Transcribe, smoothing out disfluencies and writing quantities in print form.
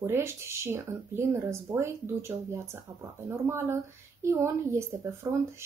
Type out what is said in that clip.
București și în plin război duce o viață aproape normală, Ion este pe front.